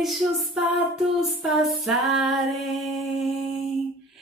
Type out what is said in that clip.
Deixe os patos passarem.